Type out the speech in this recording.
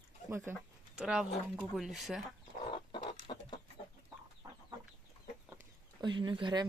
Bakın Trabzon Gugulüsü. Önünü göremiyorum.